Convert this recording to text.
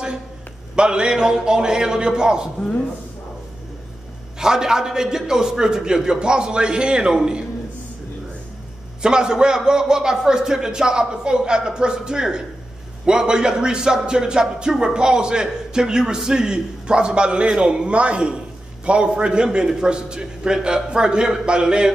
By the laying on the hands of the apostle. How did they get those spiritual gifts? The apostle laid hand on them. Somebody said, well, what about 1 Timothy chapter 4 at the Presbyterian? Well, you have to read 2 Timothy chapter 2 where Paul said, Timothy, you receive prophecy by the laying on my hand. Paul referred to him being the Presbyterian, referred to him by the laying